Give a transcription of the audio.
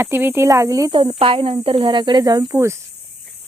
माती बिती लागली तर पाय नंतर घराकडे जाऊन पूस.